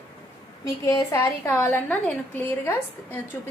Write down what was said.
మీకు ఏ శారీ కావాలన్నా నేను క్లియర్గా చూపిస్తాను.